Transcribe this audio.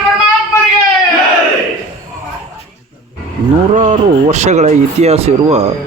ನೂರಾರು ವರ್ಷಗಳ ಇತಿಹಾಸ ಇರುವ.